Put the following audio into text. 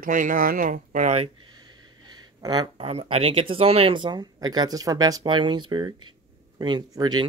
29, but I didn't get this on Amazon. I got this from Best Buy, Waynesburg, Virginia.